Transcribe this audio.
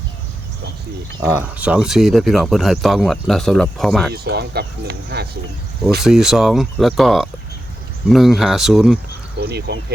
24 24ได้อพี่น้องเพิ่นให้ตองวดนะสำหรับพ่อมาก 42กับ150 โอ้42แล้วก็150 ตัวนี้ของแท้